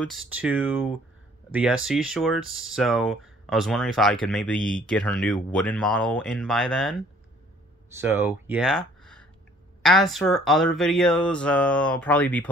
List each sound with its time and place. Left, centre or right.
0.0 s speech: centre
8.0 s speech: centre